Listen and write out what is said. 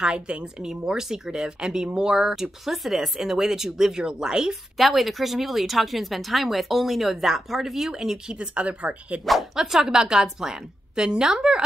Hide things and be more secretive and be more duplicitous in the way that you live your life. That way, the Christian people that you talk to and spend time with only know that part of you, and you keep this other part hidden. Let's talk about God's plan. The number